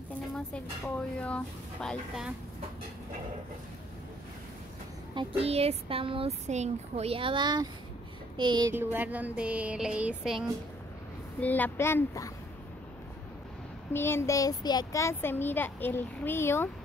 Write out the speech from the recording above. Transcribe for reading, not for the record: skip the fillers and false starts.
Tenemos el pollo, falta. Aquí estamos en Joyabaj, el lugar donde le dicen la planta. Miren, desde acá se mira el río.